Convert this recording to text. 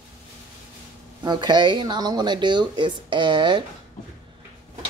Okay, and all I'm going to do is add